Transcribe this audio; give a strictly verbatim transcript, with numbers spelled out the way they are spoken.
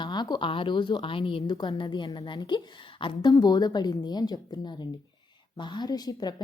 నాకు ఆ రోజు ఆయన ఎందుకు అన్నది అన్నదానికి అర్థం బోధపడింది అని చెప్తున్నారండి. మహర్షి ప్రపంచ.